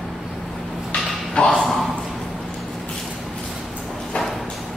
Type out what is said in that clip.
Poisson.